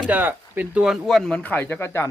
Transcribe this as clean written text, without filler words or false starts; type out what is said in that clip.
จะเป็นตัวอ้วนเหมือนไข่จักจั่น